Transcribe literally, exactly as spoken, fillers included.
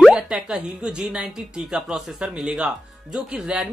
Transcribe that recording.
MediaTek का Helio G ninety T का processor मिलेगा, जो कि Redmi।